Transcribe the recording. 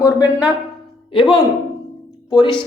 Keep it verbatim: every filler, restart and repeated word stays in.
করবেন না এবং পরিষ্কার।